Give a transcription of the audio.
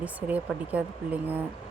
சரியாக படிக்காத பிள்ளைங்க.